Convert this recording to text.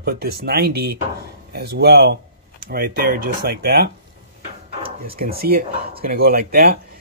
Put this 90 as well right there, just like that. You guys can see it. It's gonna go like that.